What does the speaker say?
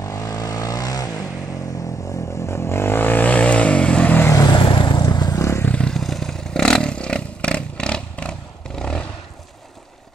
(no speech)